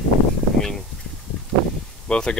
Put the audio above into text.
I mean, both are